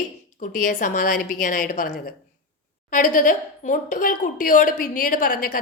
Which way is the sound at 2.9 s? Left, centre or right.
Left.